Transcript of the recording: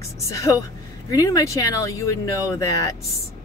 So if you're new to my channel, you would know that